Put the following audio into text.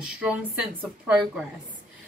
Strong sense of progress.